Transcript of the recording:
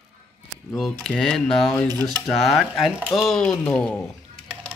Okay, now is the start, and oh no.